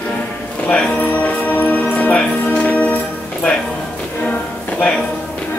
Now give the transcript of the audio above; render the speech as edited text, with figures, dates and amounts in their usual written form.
Left, left, left, left.